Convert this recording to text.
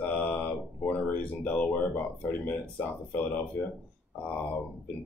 Born and raised in Delaware, about 30 minutes south of Philadelphia. Been